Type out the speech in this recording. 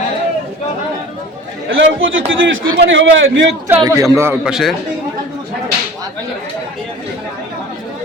এলে উপযুক্ত জিনিস কুরবানি হবে নিয়তটা। দেখি আমরা ওই পাশে।